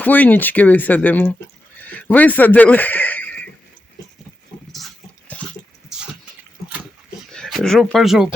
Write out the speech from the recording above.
Хвойнички висадимо. Висадили. Жопа жопа.